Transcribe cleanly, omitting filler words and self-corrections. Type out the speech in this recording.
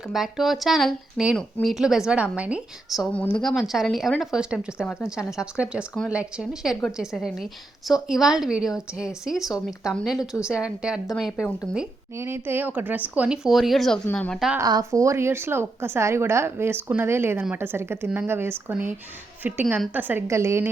Welcome back to our channel. నేను మీ ఇంట్లో బెజవాడ అమ్మాయిని. సో ముందుగా మన ఛానల్ని ఎవరైనా ఫస్ట్ టైం చూస్తే మాత్రం ఛానల్ సబ్స్క్రైబ్ చేసుకొని లైక్ చేయండి, షేర్ కూడా చేసేసేయండి. సో ఇవాళ వీడియో వచ్చేసి, సో మీకు తమ్నేలు చూసే అంటే అర్థమైపోయి ఉంటుంది. నేనైతే ఒక డ్రెస్ కొని 4 ఇయర్స్ అవుతుందనమాట. ఆ 4 ఇయర్స్లో ఒక్కసారి కూడా వేసుకున్నదే లేదనమాట. సరిగ్గా తిన్నంగా వేసుకొని ఫిట్టింగ్ అంతా సరిగ్గా లేనే.